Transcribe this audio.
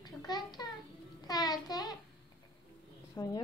Çikolata nerede? Sen.